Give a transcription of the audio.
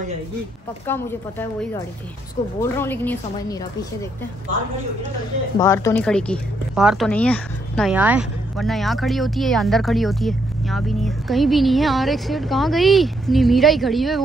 पक्का मुझे पता है वही गाड़ी थी। इसको बोल रहा हूँ लेकिन ये समझ नहीं रहा। पीछे देखते हैं, बाहर तो नहीं खड़ी की, बाहर तो नहीं है ना, यहाँ है, वरना यहाँ खड़ी होती है या अंदर खड़ी होती है। यहाँ भी नहीं है, कहीं भी नहीं है। RX-8 कहाँ गई? नहीं, मीरा ही खड़ी है।